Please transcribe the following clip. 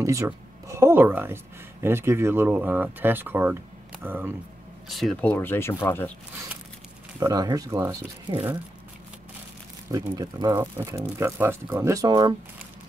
These are polarized, and this gives you a little test card to see the polarization process. But here's the glasses here. We can get them out. Okay, we've got plastic on this arm.